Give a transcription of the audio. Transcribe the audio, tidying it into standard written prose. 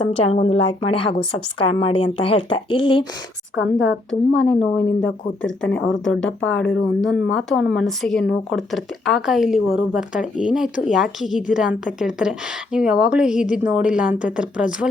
ನಮ್ಮ ಚಾನಲ್ಗೊಂದು ಲೈಕ್ ಮಾಡಿ ಹಾಗೂ ಸಬ್ಸ್ಕ್ರೈಬ್ ಮಾಡಿ ಅಂತ ಹೇಳ್ತಾ, ಇಲ್ಲಿ ಸ್ಕಂದ ತುಂಬಾ ನೋವಿನಿಂದ ಕೂತಿರ್ತಾನೆ. ಅವ್ರ ದೊಡ್ಡಪ್ಪ ಆಡಿರೋ ಒಂದೊಂದು ಮಾತು ಅವನ ಮನಸ್ಸಿಗೆ ನೋವು ಕೊಡ್ತಿರುತ್ತೆ. ಆಗ ಇಲ್ಲಿ ವರು ಬರ್ತಾಳೆ. ಏನಾಯಿತು, ಯಾಕೆ ಹೀಗಿದ್ದೀರಾ ಅಂತ ಕೇಳ್ತಾರೆ. ನೀವು ಯಾವಾಗಲೂ ಹೀಗಿದ್ದು ನೋಡಿಲ್ಲ ಅಂತ ಹೇಳ್ತಾರೆ. ಪ್ರಜ್ವಲ್.